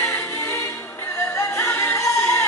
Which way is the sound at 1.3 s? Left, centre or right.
Left.